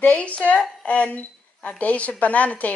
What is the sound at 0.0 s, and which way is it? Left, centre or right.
A woman's voice, left.